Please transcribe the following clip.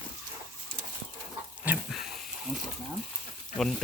มันตกน้ำ คน